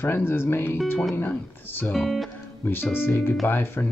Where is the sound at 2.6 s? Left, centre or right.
Left.